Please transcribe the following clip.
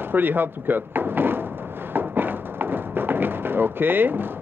Pretty hard to cut. Okay.